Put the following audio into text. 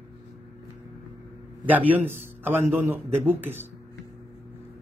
de aviones, abandono de buques.